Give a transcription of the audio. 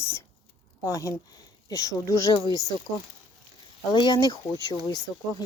Пагін пішов дуже високо. Але я не хочу високо.